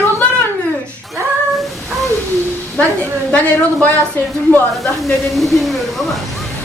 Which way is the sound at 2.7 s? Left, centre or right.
Centre.